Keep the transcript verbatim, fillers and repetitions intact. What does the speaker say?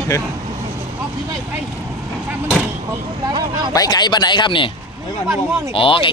ไปไกลปานไหนครับนี่ บ้านม่วงนี่ อ๋อ.